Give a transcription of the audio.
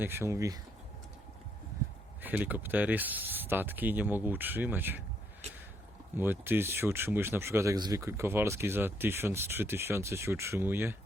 Jak się mówi, helikoptery, statki nie mogą utrzymać. Bo ty się utrzymujesz na przykład jak zwykły Kowalski za 1000, 3000 się utrzymuje.